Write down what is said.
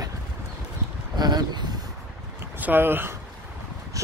So.